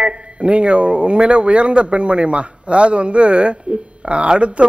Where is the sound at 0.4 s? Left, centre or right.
Right.